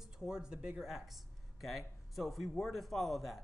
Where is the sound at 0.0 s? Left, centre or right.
Centre.